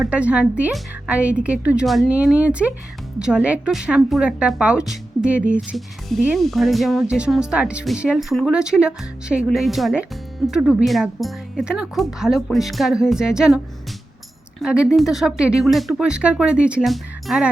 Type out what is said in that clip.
ঘরটা ঝাঁট দিয়ে আর এইদিকে একটু জল নিয়ে নিয়েছি, জলে একটু শ্যাম্পুর একটা পাউচ দিয়ে দিয়েছি। দিয়ে ঘরে যেমন যে সমস্ত আর্টিফিশিয়াল ফুলগুলো ছিল সেইগুলো এই জলে একটু ডুবিয়ে রাখবো, এতে না খুব ভালো পরিষ্কার হয়ে যায় জানো। আগের দিন তো সব টেডিগুলো একটু পরিষ্কার করে দিয়েছিলাম, আর।